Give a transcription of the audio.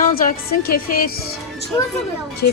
Alacaksın? Kefir. Çikolatalı.